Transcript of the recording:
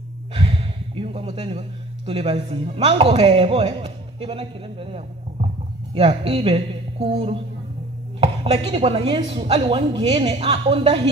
Yungo mutani tuli bazima. Mango hebo ibana kile mbele ya kuku. Ya ibe kuru. Lakini Bwana Yesu aliwangene a onda.